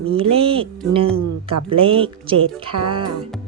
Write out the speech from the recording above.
มีเลข 1 กับเลข 7 ค่ะ